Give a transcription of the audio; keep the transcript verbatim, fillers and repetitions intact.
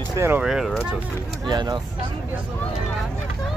You stand over here, the retro suits. Yeah, I know.